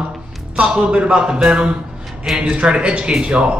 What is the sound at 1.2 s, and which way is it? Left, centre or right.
Speech, centre.